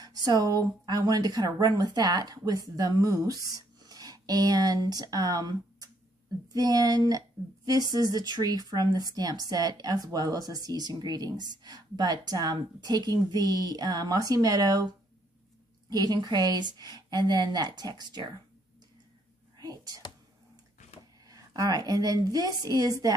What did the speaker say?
So I wanted to kind of run with that with the moose. And then this is the tree from the stamp set as well as the season greetings. But taking the Mossy Meadow, Cajun Craze, and then that texture. Right. All right, and then this is that.